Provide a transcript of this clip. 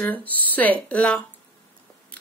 岁了。